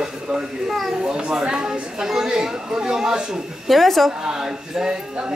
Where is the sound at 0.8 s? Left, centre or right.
Centre.